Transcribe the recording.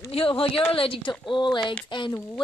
You're allergic to all eggs, and